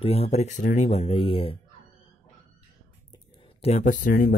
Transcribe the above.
तो यहाँ पर एक श्रेणी बन रही है। तो यहाँ पर श्रेणी।